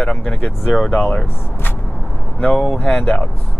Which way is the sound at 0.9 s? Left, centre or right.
Left.